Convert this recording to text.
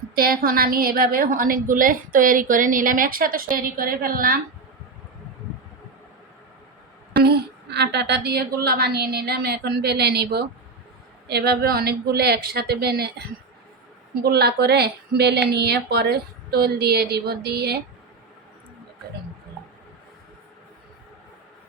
তো এখন আমি এভাবে অনেকগুলো তৈরি করে নিলাম, একসাথে তৈরি করে ফেললাম। আমি আটাটা দিয়ে গোল্লা বানিয়ে নিলাম, এখন বেলে নিব। এভাবে অনেকগুলো একসাথে বেনে গোল্লা করে বেলে নিয়ে পরে তৈল দিয়ে দিব, দিয়ে।